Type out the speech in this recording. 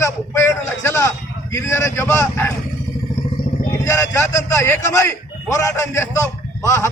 37 లక్షల గిరిజన జాతంతా ఏకమై పోరాటం చేస్తాం. మా.